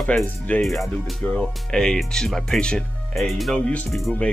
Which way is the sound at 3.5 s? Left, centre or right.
Centre.